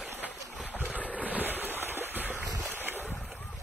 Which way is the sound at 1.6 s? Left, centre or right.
Right.